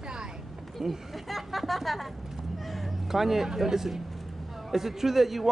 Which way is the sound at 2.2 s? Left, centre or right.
Centre.